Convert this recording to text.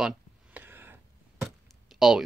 Fun. Oh,